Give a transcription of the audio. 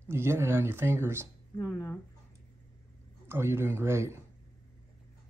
You're getting it on your fingers. No, I'm not. Oh, you're doing great.